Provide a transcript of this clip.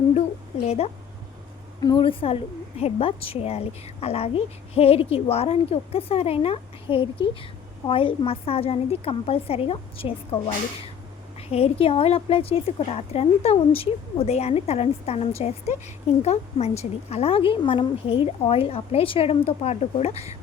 2 లేదా 3 సార్లు head bath చేయాలి. అలాగే హెయిర్కి వారానికి ఒక్కసారైనా హెయిర్కి ఆయిల్ మసాజ్ అనేది కంపల్సరీగా చేసుకోవాలి. హెయిర్కి ఆయిల్ అప్లై చేసి ఒక రాత్రంతా ఉంచి ఉదయాన్నే తలని స్నానం చేస్తే ఇంకా మంచిది. అలాగే మనం hair oil apply చేయడంతో పాటు కూడా.